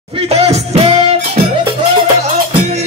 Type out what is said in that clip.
في دستان.